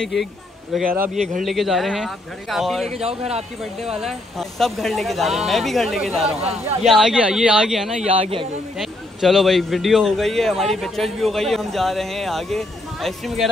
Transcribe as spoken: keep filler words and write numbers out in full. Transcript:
Cake वगैरह अब ये घर लेके जा रहे हैं। आप घर आप भी लेके जाओ घर, आपकी बर्थडे वाला है। हाँ, सब घर लेके जा रहे हैं, मैं भी घर लेके जा रहा हूँ। ये आ गया, ये आ गया ना, ये आ गया केक। चलो भाई वीडियो हो गई है हमारी, पिक्चर्स भी हो गई है, हम जा रहे हैं आगे आइसक्रीम वगैरह।